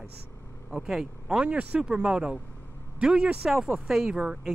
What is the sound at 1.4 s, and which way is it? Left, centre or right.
Speech, right.